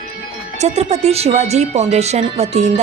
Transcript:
Chhatrapati Shivaji foundation ವತಿಯಿಂದ.